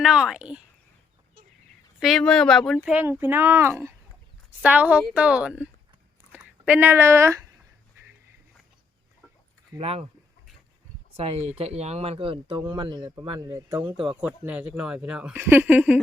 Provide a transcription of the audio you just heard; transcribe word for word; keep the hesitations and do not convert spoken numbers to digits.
หน่อย ฝีมือบาบุญเพ่งพี่น้อง เสาหกต้น เป็นอะไร กำลัง ใส่จะยังมันก็เอิ่นตรงมันนี่แหละประมาณนี่แหละตรงแต่ว่าขดแหน่จักหน่อยพี่น้อง